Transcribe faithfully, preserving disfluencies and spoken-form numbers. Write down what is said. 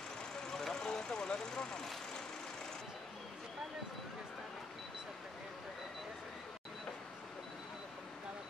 ¿Será prudente volar el dron o no? Municipales que están aquí pues, al pendiente de eso. mil novecientos cincuenta y uno lo comentaba.